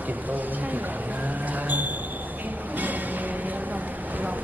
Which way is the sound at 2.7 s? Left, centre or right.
Right.